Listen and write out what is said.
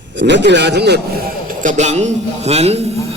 นักกีฬาทั้งหมด กับหลังหัน